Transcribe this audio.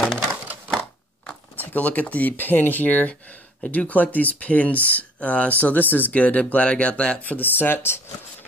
Take a look at the pin here. I do collect these pins, so this is good. I'm glad I got that for the set.